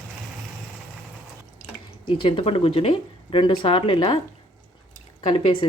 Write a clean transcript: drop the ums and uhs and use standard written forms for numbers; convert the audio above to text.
ఈ చింతపండు గుజ్జుని 2 సార్లు ఇలా కలిపేసి.